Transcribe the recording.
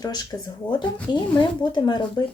Трошки згодом, і ми будемо робити.